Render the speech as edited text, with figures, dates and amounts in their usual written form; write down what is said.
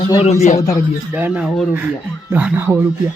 100 રૂપિયા. વધારે દે. દાના 100 રૂપિયા. દાના 100 રૂપિયા.